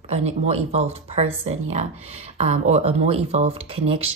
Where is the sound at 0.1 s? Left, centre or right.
Right.